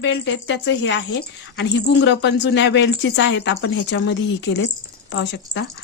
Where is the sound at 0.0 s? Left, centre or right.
Left.